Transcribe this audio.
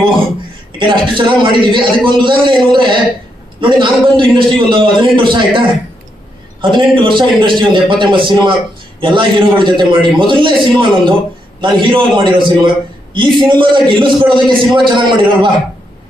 ಯಾಕಂದ್ರೆ ಅಷ್ಟು ಚೆನ್ನಾಗಿ ಮಾಡಿದೀವಿ. ಅದಕ್ಕೆ ಒಂದು ಉದಾಹರಣೆ ಏನು ಅಂದ್ರೆ, ನೋಡಿ, ನಾನು ಬಂದು ಇಂಡಸ್ಟ್ರಿ ಒಂದು 18 ವರ್ಷ ಆಯ್ತಾ? 18 ವರ್ಷ ಇಂಡಸ್ಟ್ರಿ, ಒಂದು 70-80 ಸಿನಿಮಾ, ಎಲ್ಲ ಹೀರೋಗಳ ಜೊತೆ ಮಾಡಿ, ಮೊದಲನೇ ಸಿನಿಮಾ ನಂದು, ನಾನು ಹೀರೋ ಆಗಿ ಮಾಡಿರೋ ಸಿನಿಮಾ. ಈ ಸಿನಿಮಾನ ಗೆಲ್ಲಿಸ್ಕೊಳ್ಳೋದಕ್ಕೆ ಸಿನಿಮಾ ಚೆನ್ನಾಗಿ ಮಾಡಿರಲ್ವಾ?